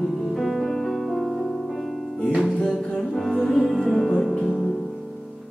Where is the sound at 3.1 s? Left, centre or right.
Centre.